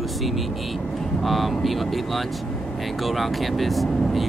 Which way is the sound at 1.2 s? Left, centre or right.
Centre.